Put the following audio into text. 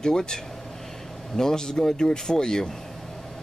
Do it. No one else is going to do it for you.